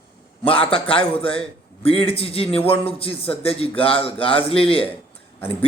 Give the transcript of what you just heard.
मग आता काय होत आहे, बीडची जी निवडणूकची सध्या जी गाजलेली आहे आणि.